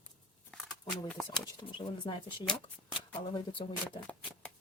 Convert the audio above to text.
Оновитися хочете, можливо, не знаєте ще як, але ви до цього йдете.